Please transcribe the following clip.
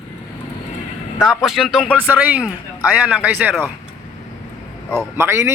Tapos yung tungkol sa ring, ayan ang kay sir, oh. Oh, makinis.